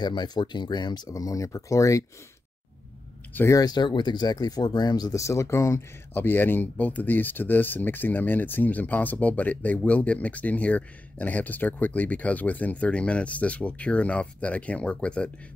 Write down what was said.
I have my 14 grams of ammonium perchlorate. So here I start with exactly 4 grams of the silicone. I'll be adding both of these to this and mixing them in. It seems impossible, but they will get mixed in here, and I have to start quickly because within 30 minutes this will cure enough that I can't work with it.